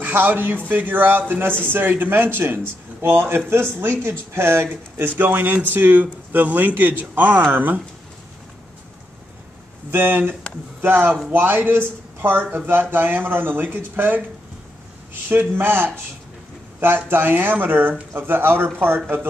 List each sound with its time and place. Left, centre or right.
0.0 s speech: right
9.8 s speech: right
15.2 s speech: right